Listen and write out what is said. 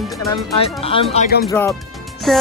And I'm iGumDrop.